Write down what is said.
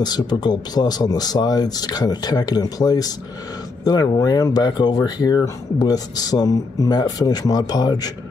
The Supergold Plus on the sides to kind of tack it in place. Then I ran back over here with some matte finish Mod Podge.